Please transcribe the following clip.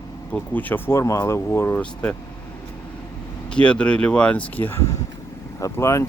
Плакуча форма, але вгору росте. Кедри ліванські, Атлантик.